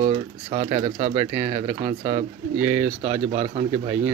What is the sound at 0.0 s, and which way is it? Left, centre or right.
Speech, right.